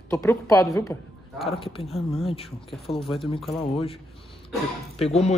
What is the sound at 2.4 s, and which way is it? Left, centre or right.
Speech, centre.